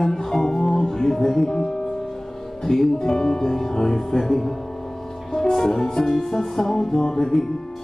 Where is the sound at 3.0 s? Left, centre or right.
Left.